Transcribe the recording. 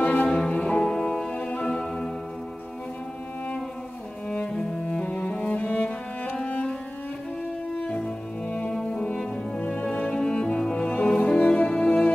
(no speech)